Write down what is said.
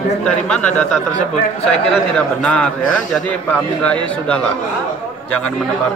Dari mana data tersebut? Saya kira tidak benar ya. Jadi Pak Amien Rais sudahlah, jangan menebar.